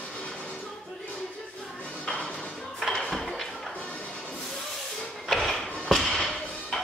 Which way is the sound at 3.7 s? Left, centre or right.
Left.